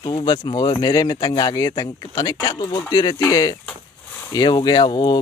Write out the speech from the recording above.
तू बस मेरे में तंग आ गई है, तंग पता नहीं क्या तू बोलती रहती है, ये हो गया वो हो।